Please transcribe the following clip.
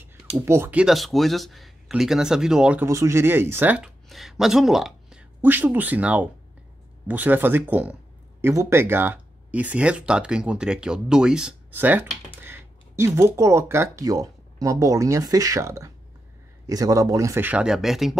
o porquê das coisas, clica nessa videoaula que eu vou sugerir aí, certo? Mas vamos lá. O estudo do sinal, você vai fazer como? Eu vou pegar esse resultado que eu encontrei aqui, ó, 2, certo? E vou colocar aqui, ó, uma bolinha fechada. Esse negócio da bolinha fechada e aberta é importante.